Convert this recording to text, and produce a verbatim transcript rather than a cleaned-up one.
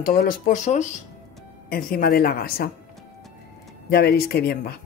Todos los pozos encima de la gasa. Ya veréis qué bien va.